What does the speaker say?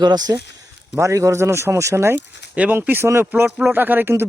ঘর আছে, বাড়ি ঘরের জন্য সমস্যা নাই। এবং পিছনে প্লট প্লট আকারে কিন্তু।